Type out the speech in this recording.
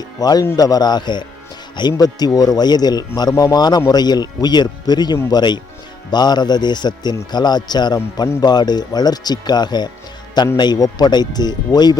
வாழ்ந்தவராக 51 வயதில் மர்மமான முறையில் உயிர் பிரியும் வரை பாரத தேசத்தின் கலாச்சாரம், பண்பாடு வளர்ச்சிக்காக தன்னை ஒப்படைத்து ஓய்வு.